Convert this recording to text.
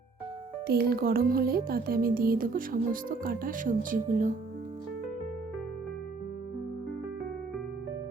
তেল গরম হলে তাতে আমি দিয়ে দেবো সমস্ত কাটা সবজিগুলো।